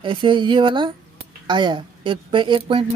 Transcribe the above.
ऐसे ये वाला आया एक पॉइंट।